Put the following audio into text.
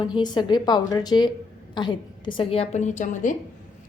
ही सगळे पावडर जे आहेत ते सगळे आपण ह्याच्यामध्ये.